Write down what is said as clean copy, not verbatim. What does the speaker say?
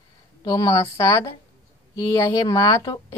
Dou uma laçada e arremato.